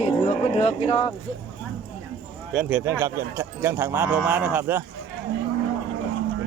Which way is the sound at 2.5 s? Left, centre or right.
Centre.